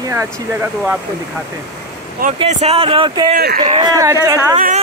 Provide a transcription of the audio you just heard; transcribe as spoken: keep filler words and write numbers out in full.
अच्छी जगह तो आपको दिखाते हैं। Okay sir, okay. अच्छा।